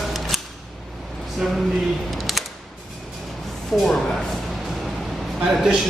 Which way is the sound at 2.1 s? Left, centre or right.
Centre.